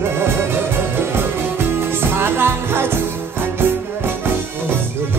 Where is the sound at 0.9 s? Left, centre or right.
Right.